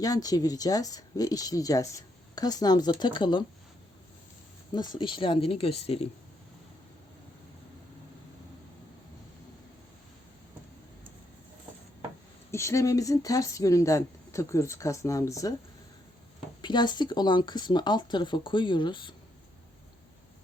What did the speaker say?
Yan çevireceğiz ve işleyeceğiz. Kasnağımıza takalım. Nasıl işlendiğini göstereyim. İşlememizin ters yönünden takıyoruz kasnağımızı. Plastik olan kısmı alt tarafa koyuyoruz.